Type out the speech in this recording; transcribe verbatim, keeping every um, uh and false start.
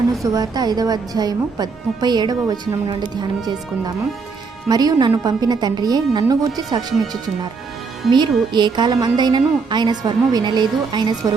సువార్త ఐదవ అధ్యాయము ప ముప్పై ఏడవ వచనం నుండి ధ్యానం చేసుకుందాము. మరియు నన్ను పంపిన తండ్రియే నన్ను గూర్చి సాక్ష్యమిచ్చుచున్నారు. మీరు ఏ కాలమందైనను ఆయన స్వరము వినలేదు, ఆయన స్వరూపం.